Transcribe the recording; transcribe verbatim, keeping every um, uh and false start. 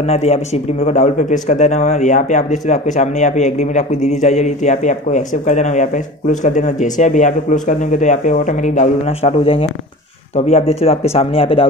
करना है। तो यहाँ पे सिंपली मेरे को डाउनलोड पे प्रेस कर देना है। और यहाँ पे आप देखते हो आपके सामने यहाँ पे एग्रीमेंट आपको दी जाएगी, तो यहाँ पे आपको एक्सेप्ट कर देना है, यहाँ पे क्लोज कर देना। जैसे आप यहाँ पे क्लोज कर देंगे तो यहाँ पे ऑटोमेटिक डाउनलोड होना स्टार्ट हो जाएंगे। तो अभी आप देखते हो आपके सामने यहाँ पे।